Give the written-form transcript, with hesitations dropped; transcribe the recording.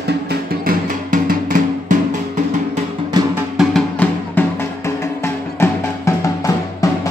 (no speech)